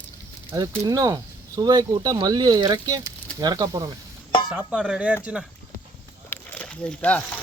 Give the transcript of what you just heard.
அதுக்கு இன்னும் சுவை கூட்ட மல்லியை இறக்கி இறக்க போகிறோமே. சாப்பாடு ரெடி ஆயிடுச்சுண்ணா.